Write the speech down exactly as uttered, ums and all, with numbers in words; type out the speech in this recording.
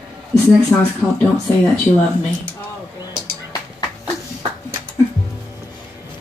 This next song is called Don't Say That You Love Me. Oh, good.